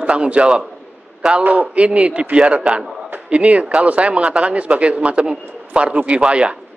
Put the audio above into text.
Tanggung jawab. Kalau ini dibiarkan, ini kalau saya mengatakan ini sebagai semacam fardu kifayah.